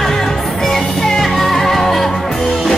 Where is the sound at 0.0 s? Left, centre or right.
Centre.